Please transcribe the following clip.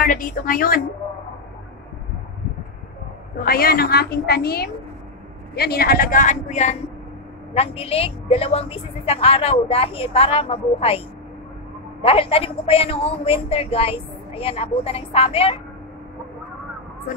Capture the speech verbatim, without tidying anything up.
Na dito ngayon. So, ayan ang aking tanim. Yan, inaalagaan ko yan ng dilig dalawang beses isang araw dahil para mabuhay. Dahil tanim ko pa yan noong winter, guys. Ayan, abutan ng summer. So,